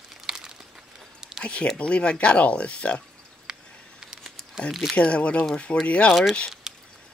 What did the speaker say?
I can't believe I got all this stuff. And because I went over $40.